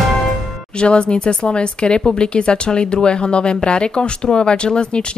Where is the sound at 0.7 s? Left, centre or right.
Left.